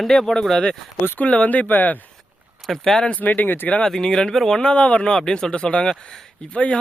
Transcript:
சண்டையே போடக்கூடாது. ஸ்கூலில் வந்து இப்போ பேரண்ட்ஸ் மீட்டிங் வச்சுக்கிறாங்க, அதுக்கு நீங்கள் ரெண்டு பேரும் ஒன்றா தான் வரணும் அப்படின்னு சொல்லிட்டு சொல்கிறாங்க. இவ.